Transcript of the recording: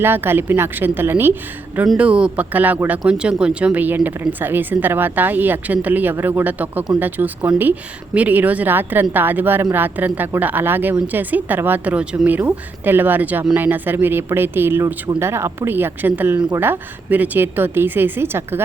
ఇలా కలిపిన అక్షంతలని రెండు పక్కలా కూడా కొంచెం కొంచెం వెయ్యండి ఫ్రెండ్స్. వేసిన తర్వాత ఈ అక్షంతలు ఎవరు కూడా తొక్కకుండా చూసుకోండి. మీరు ఈరోజు రాత్రంతా, ఆదివారం రాత్రంతా కూడా అలాగే ఉంచేసి తర్వాత రోజు మీరు తెల్లవారుజామునైనా సరే మీరు ఎప్పుడైతే ఇల్లు ఉడుచుకుంటారో అప్పుడు ఈ అక్షంతలను కూడా మీరు చేత్తో తీసేసి చక్కగా.